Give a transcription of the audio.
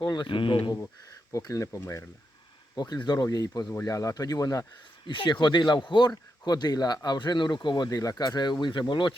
Повністю довго, поки не померла. Поки здоров'я їй дозволяло. А тоді вона іще ходила в хор, ходила, а вже не руководила. Каже, ви вже молодші.